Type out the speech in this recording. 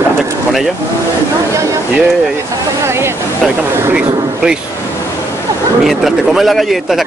Con ella. Yeah. Please, please. Mientras te comes la galleta, se